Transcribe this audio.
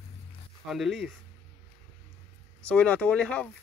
On the leaf. So we not only have